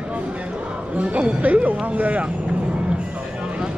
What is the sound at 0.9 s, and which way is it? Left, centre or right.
Speech, right.